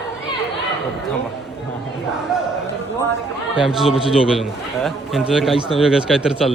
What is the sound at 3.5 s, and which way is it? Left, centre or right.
A man's voice, centre.